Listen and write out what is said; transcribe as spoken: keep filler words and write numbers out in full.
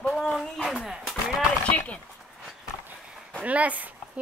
Belong eating that. You're not a chicken. Unless.